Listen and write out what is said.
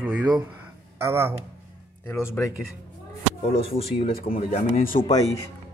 Fluido abajo de los breakers o los fusibles, como le llamen en su país.